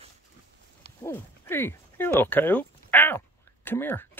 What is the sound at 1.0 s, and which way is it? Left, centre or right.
Speech, centre.